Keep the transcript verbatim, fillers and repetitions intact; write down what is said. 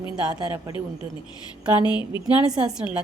మీద ఆధారపడి ఉంటుంది. కానీ విజ్ఞాన శాస్త్రం.